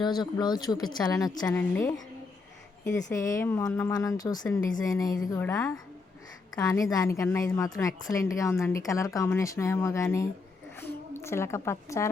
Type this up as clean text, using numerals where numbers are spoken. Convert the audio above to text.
ఈరోజు ఒక బ్లౌజ్ చూపించాలని వచ్చానండి. ఇది సేమ్ మొన్న మనం చూసిన డిజైన్ ఇది కూడా, కానీ దానికన్నా ఇది మాత్రం ఎక్సలెంట్గా ఉందండి. కలర్ కాంబినేషన్ ఏమో కానీ చిలక పచ్చ.